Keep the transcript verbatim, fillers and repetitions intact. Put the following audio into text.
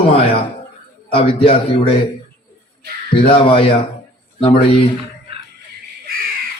മായ ആ വിദ്യാർത്ഥിയുടെ പിതാവായ നമ്മുടെ ഈ.